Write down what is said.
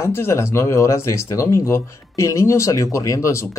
Antes de las 9 horas de este domingo, el niño salió corriendo de su casa.